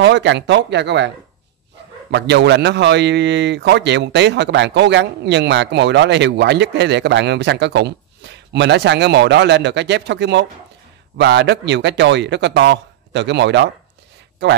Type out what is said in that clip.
Hối càng tốt nha các bạn. Mặc dù là nó hơi khó chịu một tí thôi, các bạn cố gắng, nhưng mà cái mồi đó là hiệu quả nhất để các bạn săn cá khủng. Mình đã săn cái mồi đó lên được cái chép 6,1 kg và rất nhiều cá trôi rất là to từ cái mồi đó. Các bạn.